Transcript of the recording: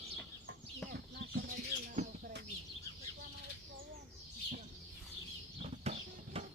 Нет, наша малина на Україні. Пішла має полон.